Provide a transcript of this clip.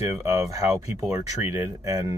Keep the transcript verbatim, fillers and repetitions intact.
Of how people are treated and